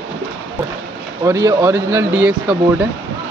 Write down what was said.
और ये original DX का बोर्ड है।